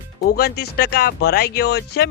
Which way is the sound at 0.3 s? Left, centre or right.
Left.